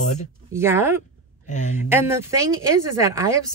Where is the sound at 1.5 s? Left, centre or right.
Centre.